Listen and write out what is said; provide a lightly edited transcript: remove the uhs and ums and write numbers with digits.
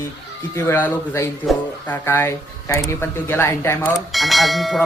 किती वेळा लोक जाईल तो का काय काय नाही, पण तो गेला ऐन टायमावर. आणि आज मी थोडा.